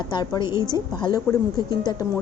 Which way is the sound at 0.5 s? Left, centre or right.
Centre.